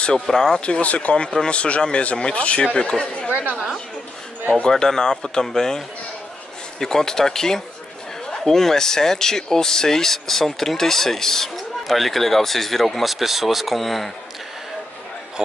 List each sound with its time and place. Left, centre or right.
0.0 s speech: centre
0.6 s speech: left
4.6 s speech: centre